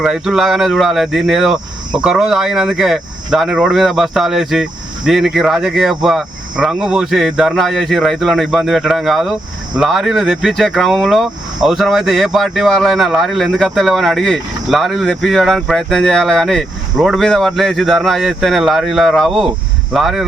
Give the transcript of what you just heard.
రైతుల్లాగానే చూడాలి. దీన్ని ఏదో ఒక్కరోజు ఆగినందుకే దాన్ని రోడ్డు మీద బస్తాలేసి దీనికి రాజకీయ రంగు పూసి ధర్నా చేసి రైతులను ఇబ్బంది పెట్టడం కాదు. లారీలు తెప్పించే క్రమంలో అవసరమైతే ఏ పార్టీ వాళ్ళైనా లారీలు ఎందుకు వస్తలేవని అడిగి లారీలు తెప్పించడానికి ప్రయత్నం చేయాలి. కానీ రోడ్డు మీద వదిలేసి ధర్నా చేస్తేనే లారీలు రావు. లారీలు.